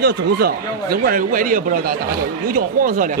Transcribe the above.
叫棕色，这外地也不知道咋叫，有叫黄色的。